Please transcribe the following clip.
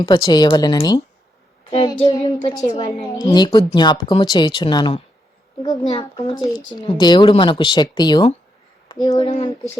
చేయవలెనని ప్రజ్వలింప చేయవలెనని నీకు జ్ఞాపకము చేయుచున్నాను. నీకు జ్ఞాపకము చేయుచున్నాను. దేవుడు మనకు శక్తియు దేవుడు మనకు.